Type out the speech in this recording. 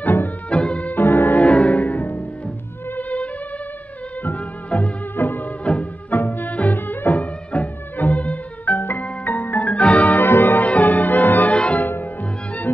(no speech)